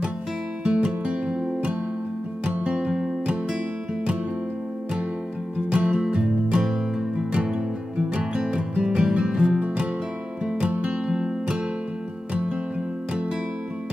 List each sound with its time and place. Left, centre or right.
0.7 s music: right
5.7 s music: right
10.7 s music: right